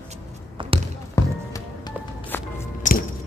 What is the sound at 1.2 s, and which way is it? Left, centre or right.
Music, centre.